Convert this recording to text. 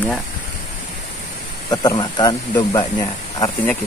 Peternakan dombanya. Artinya.